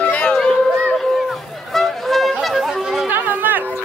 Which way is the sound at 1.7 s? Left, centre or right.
Centre.